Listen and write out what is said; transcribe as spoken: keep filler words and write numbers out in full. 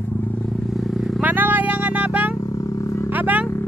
Mana layangan abang? Abang?